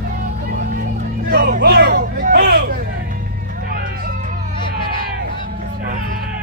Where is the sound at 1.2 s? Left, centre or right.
Right.